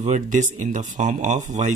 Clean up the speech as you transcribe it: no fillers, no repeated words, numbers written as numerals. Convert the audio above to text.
Convert this in the form of y.